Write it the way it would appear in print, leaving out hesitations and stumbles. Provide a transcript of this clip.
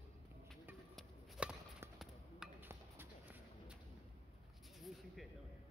8-5, давай.